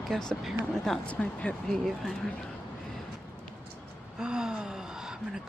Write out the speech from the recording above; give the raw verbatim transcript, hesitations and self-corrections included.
I guess apparently that's my pet peeve. I don't know. Oh, I'm gonna